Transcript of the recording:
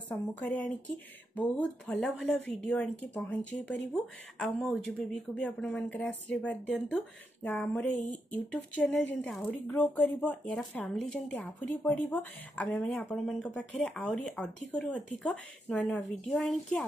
ସମ୍ମୁଖରେ ଆଣିକି ବହୁତ ଭଲ ଭଲ ଭିଡ଼ିଓ ଆଣିକି ପହଞ୍ଚେଇ ପାରିବୁ। ଆଉ ମୋ ଉଜୁ ବେବିକୁ ବି ଆପଣମାନଙ୍କର ଆଶୀର୍ବାଦ ଦିଅନ୍ତୁ। ଆମର ଏଇ ୟୁଟ୍ୟୁବ୍ ଚ୍ୟାନେଲ୍ ଯେମିତି ଆହୁରି ଗ୍ରୋ କରିବ, ୟାର ଫ୍ୟାମିଲି ଯେମିତି ଆହୁରି ବଢ଼ିବ, ଆମେମାନେ ଆପଣମାନଙ୍କ ପାଖରେ ଆହୁରି ଅଧିକରୁ ଅଧିକ ନୂଆ ନୂଆ ଭିଡ଼ିଓ ଆଣିକି।